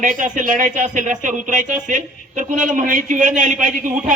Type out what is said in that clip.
लढायचं असेल, लढायचं असेल, रस्त्यावर उतरायचं असेल तर कुणाला म्हणायची वेळ नाही आली पाहिजे की उठा.